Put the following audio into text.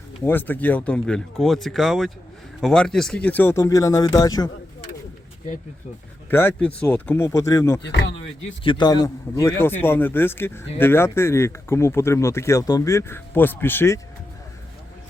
Ось такий автомобіль. Кого цікавить? Вартість скільки цього автомобіля на віддачу? 5500. 5500. Кому потрібно Титанові диски. Титану, легкосплавні диски, 9 рік. Кому потрібно такий автомобіль, поспішіть.